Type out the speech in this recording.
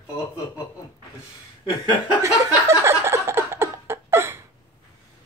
Both of them.